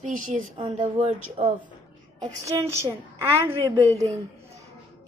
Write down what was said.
Species on the verge of extinction and rebuilding.